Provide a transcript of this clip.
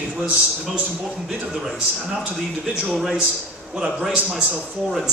It was the most important bit of the race, and after the individual race, what I braced myself for and